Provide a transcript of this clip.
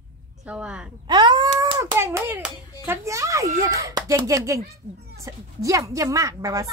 สว่าง เอ้า เก่งเลย สัญญา เก่ง เก่ง เก่ง เยี่ยม เยี่ยมมาก แบบว่า